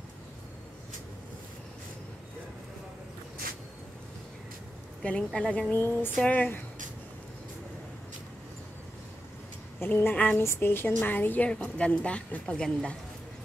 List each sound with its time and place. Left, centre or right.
5.0 s a woman's voice: centre
5.7 s a sound: left
9.8 s speech: left
10.1 s speech: left
10.4 s a sound: left
11.4 s a woman's voice: centre